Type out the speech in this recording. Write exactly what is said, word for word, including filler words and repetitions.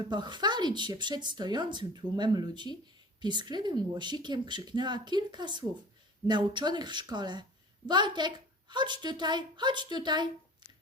Pochwalić się przed stojącym tłumem ludzi, piskliwym głosikiem krzyknęła kilka słów nauczonych w szkole. Wojtek, chodź tutaj, chodź tutaj!